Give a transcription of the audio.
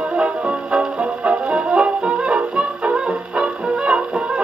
(no speech)